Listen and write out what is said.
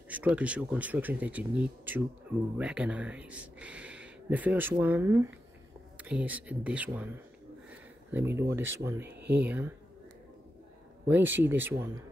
Structures or constructions that you need to recognize. The first one is this one. Let me draw this one here. When you see this one,